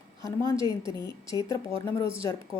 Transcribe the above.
హనుమాన్ జయంతిని చైత్ర పౌర్ణమి రోజు జరుపుకోవాలి.